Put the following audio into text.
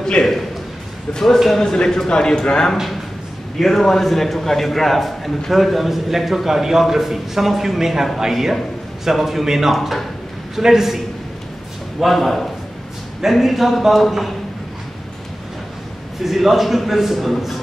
Clear. The first term is electrocardiogram, the other one is electrocardiograph, and the third term is electrocardiography. Some of you may have idea, some of you may not. So let us see, one by one. Then we'll talk about the physiological principles.